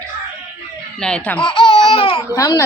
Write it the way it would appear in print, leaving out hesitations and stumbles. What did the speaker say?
नाही, थांब थांब ना.